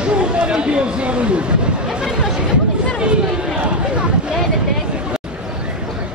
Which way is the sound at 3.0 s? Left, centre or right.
Right.